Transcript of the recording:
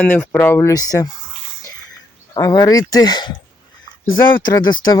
Не вправлюся. А варити завтра доставати.